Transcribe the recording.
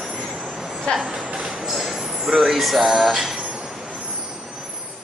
Bro Risa.